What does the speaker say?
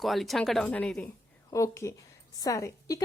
చంక డౌన్ అనేది. ఓకే, సరే. ఇక్కడ.